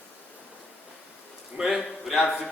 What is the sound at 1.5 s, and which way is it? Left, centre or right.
Speech, centre.